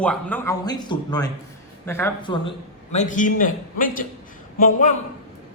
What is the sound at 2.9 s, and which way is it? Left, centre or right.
A man's voice, left.